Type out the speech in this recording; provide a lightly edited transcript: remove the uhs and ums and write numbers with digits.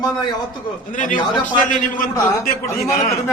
ಯಾವತ್ತಿಗೂ ಅಂದ್ರೆ ನೀವು ಪಕ್ಷದಲ್ಲಿ ನಿಮಗೊಂದು ಹುದ್ದೆ ಕೊಟ್ಟಿದ್ದೀರಾ? ಅಭಿಮಾನ ಕಡಿಮೆ.